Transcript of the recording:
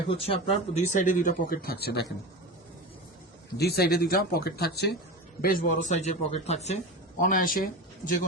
হচ্ছে আপনার দুই সাইডে দুইটা পকেট থাকছে, দেখেন দুই সাইডে দুইটা পকেট থাকছে, বেশ বড় সাইজের পকেট থাকছে, অনায়াসে যে।